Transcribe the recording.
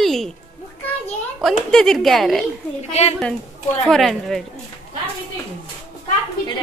ಅಲ್ಲಿ ಒಂತೆ ತಿರ್ಗಾರೆ 400.